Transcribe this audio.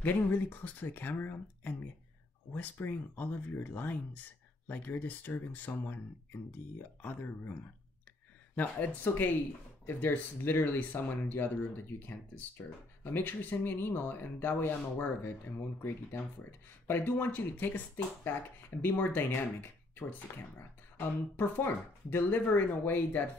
Getting really close to the camera and whispering all of your lines like you're disturbing someone in the other room. Now, it's okay if there's literally someone in the other room that you can't disturb. But make sure you send me an email, and that way I'm aware of it and won't grade you down for it. But I do want you to take a step back and be more dynamic towards the camera. Perform, deliver in a way that